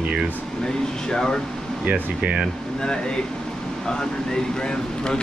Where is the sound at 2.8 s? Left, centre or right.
Centre.